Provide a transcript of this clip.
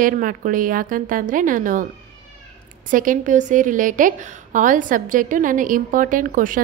ಮಾಡ್ಕೊಳ್ಳಿ. ಯಾಕಂತಂದರೆ ನಾನು second PUC related all subject ನಾನು ಇಂಪಾರ್ಟೆಂಟ್ ಕ್ವಶನ್.